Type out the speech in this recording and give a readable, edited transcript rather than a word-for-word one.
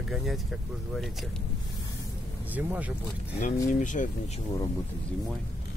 Гонять, как вы говорите. Зима же будет. Нам не мешает ничего работать зимой.